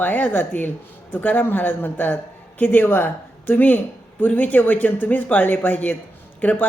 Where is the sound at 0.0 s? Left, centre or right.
Left.